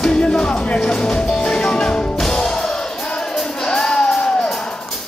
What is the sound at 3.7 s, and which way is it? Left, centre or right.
Music, centre.